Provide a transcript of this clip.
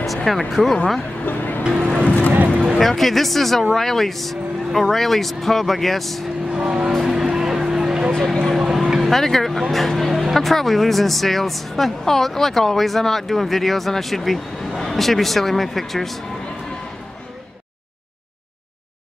It's kind of cool, huh? Okay, this is O'Reilly's Pub, I guess. I'm probably losing sales. Like always, I'm out doing videos and I should be selling my pictures.